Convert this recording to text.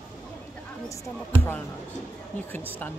You need to stand up. Kronos. You couldn't stand.